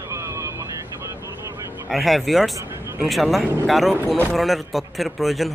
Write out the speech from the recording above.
আর হ্যাঁ ভিউয়ার্স, ইনশাল্লাহ কারো কোনো ধরনের তথ্যের প্রয়োজন।